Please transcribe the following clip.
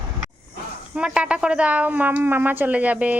মা টাটা করে দাও, মামা চলে যাবে।